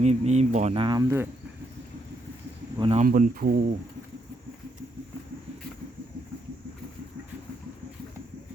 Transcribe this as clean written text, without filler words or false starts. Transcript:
มีบ่อน้ำด้วย บ่อน้ำบนภู